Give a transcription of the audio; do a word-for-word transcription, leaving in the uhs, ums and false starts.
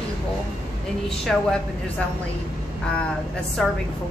People, then you show up and there's only uh, a serving for